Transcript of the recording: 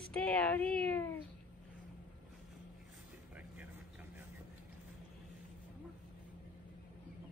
Stay out here. See if I can get him to come down here.